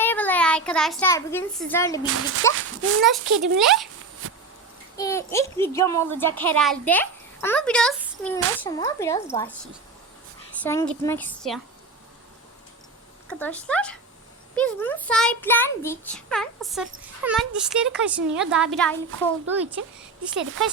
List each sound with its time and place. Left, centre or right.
0.0 s a child's voice: centre
2.0 s speech: right
3.6 s a child's voice: centre
4.9 s a child's voice: centre
10.6 s a child's voice: centre
13.2 s a child's voice: centre